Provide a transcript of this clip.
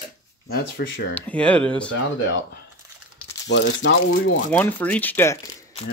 That's for sure. Yeah, it is. Without a doubt. But it's not what we want. One for each deck.